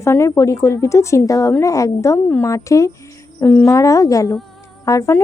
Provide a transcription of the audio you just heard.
আরফানের পরিকল্পিত চিন্তাভাবনা একদম মাঠে মারা গেল। আরফানের।